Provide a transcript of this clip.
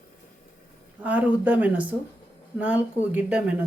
6 ಉದ್ದ ಮೆಣಸು, 4 ಗಿಡ್ಡ ಮೆಣಸು.